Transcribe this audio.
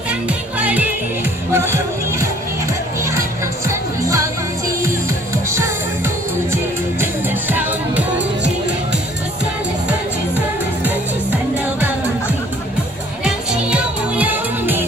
在你怀里，我恨你恨你恨你恨到生你忘记，伤不起，真的伤不起。我算来算去，算来算去，算到忘记，良心有木有你。